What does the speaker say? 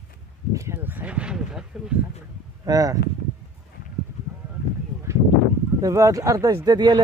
بحال الخير بحال الغير في الخير. دابا هاد الأرض جده ديال.